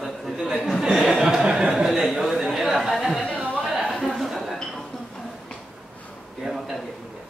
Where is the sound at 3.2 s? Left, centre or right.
Left.